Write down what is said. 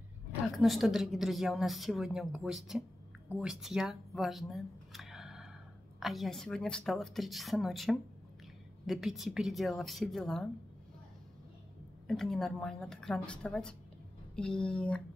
Так, ну что, дорогие друзья, у нас сегодня гости. Гостья важная. А я сегодня встала в 3 часа ночи. До 5 переделала все дела. Это ненормально так рано вставать. И